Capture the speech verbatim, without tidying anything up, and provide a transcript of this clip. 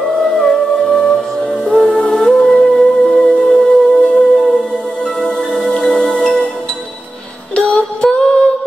Допоможи.